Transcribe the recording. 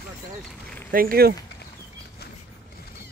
Thank you.